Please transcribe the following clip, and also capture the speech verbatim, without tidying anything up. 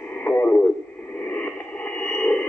Portable.